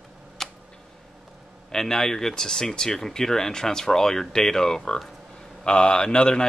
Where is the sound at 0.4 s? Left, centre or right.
Centre.